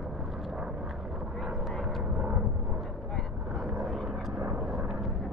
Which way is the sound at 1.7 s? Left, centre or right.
Centre.